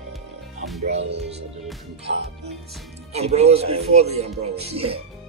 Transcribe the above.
Umbrellas, little compartments. And umbrellas before the umbrellas. Yeah.